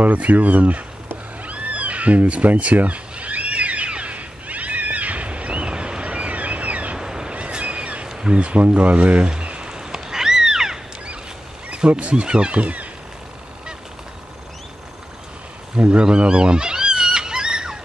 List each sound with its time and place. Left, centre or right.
0.0 s speech: right
1.4 s cat: right
7.0 s vehicle: centre
7.3 s vehicle: right
8.1 s a sound: centre
8.4 s speech: right
9.3 s cat: right
12.1 s speech: right
15.7 s a sound: right